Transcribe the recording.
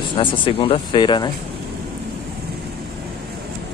Nessa segunda-feira, né?